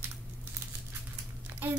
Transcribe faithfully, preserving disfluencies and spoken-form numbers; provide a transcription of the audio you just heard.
And